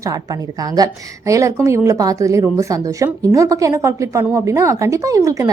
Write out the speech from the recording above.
Start பண்ணியிருக்காங்க. எல்லாருக்கும் இவங்களை பார்த்ததுலேயே ரொம்ப சந்தோஷம். இன்னொரு பக்கம் என்ன கால்குலேட் பண்ணுவோம் அப்படின்னா, கண்டிப்பாக இவங்களுக்கு